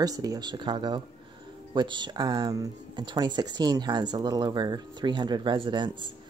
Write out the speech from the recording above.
University of Chicago, which in 2016 has a little over 300 residents.